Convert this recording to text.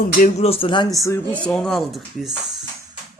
Devgros'tan hangisi uygunsa onu aldık biz.